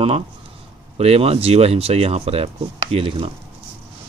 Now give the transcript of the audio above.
करुणा, प्रेमा, जीवा हिंसा, यहाँ पर है आपको ये लिखना।